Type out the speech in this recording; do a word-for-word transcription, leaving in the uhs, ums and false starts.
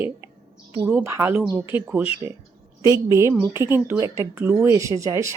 পুরো ভালো মুখে ঘষবে, দেখবে মুখে কিন্তু একটা গ্লো এসে যায়।